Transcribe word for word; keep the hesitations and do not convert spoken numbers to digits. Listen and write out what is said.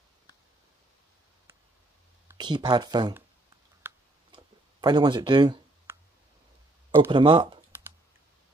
Keypad phone. Find the ones that do, open them up.